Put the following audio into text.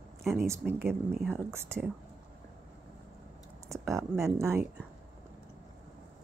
And he's been giving me hugs too. It's about midnight.